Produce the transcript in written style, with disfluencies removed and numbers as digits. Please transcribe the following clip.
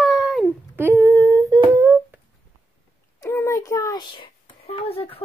Boop. Oh my gosh, that was a